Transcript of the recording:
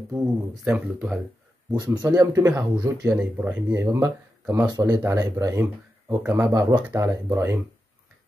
Tu simple tu hal busumswalia mtume hahujotia na Ibrahimia yamba kama salaita ala Ibrahim au kama barakta ala Ibrahim.